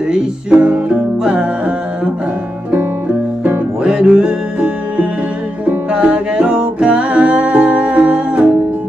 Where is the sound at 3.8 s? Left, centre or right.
Centre.